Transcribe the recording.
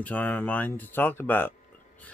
To my mind to talk about.